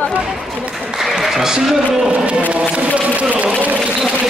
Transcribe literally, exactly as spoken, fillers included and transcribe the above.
자, 실력으로 어, 승부할 수 있도록.